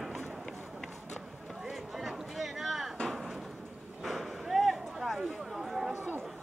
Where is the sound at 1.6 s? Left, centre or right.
Centre.